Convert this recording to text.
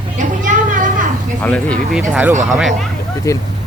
เดี๋ยวคุณย่ามาแล้วค่ะ เอาเลยพี่พี่ไปถ่ายรูปกับเขาไหมพี่ทิน